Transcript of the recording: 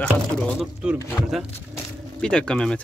Rahat dur oğlum. Dur burada. Bir dakika Mehmet.